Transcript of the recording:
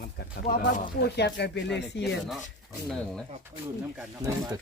บ่ว่าผู้เขียนกันเป็นเลข 4 เนาะ หนึ่งนะ ครับ มาลุ้นนำกันเนาะ หนึ่งกับ